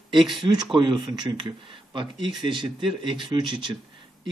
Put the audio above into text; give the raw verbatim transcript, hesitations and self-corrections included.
Eksi üç koyuyorsun çünkü. Bak x eşittir eksi üç için.